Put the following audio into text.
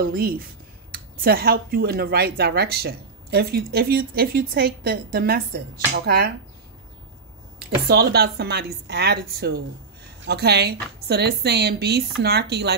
Belief to help you in the right direction. If you take the message, okay? It's all about somebody's attitude, okay? So they're saying be snarky like